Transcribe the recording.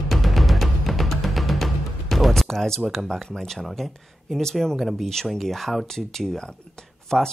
What's up guys, welcome back to my channel again. In this video I'm going to be showing you how to do a fast